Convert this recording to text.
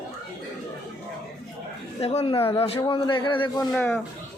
দেখুন দর্শক বন্ধুরা, এখানে দেখুন।